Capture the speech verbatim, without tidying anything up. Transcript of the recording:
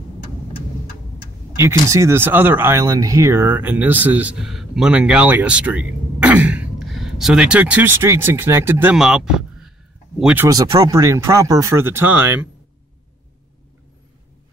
You can see this other island here, and this is Monongalia Street. So they took two streets and connected them up, which was appropriate and proper for the time.